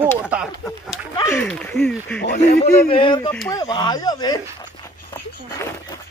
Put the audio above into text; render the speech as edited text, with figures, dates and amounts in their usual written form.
Puta. Ponémosle verga, pues, vaya, ve.